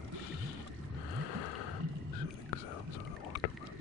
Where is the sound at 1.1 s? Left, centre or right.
Left.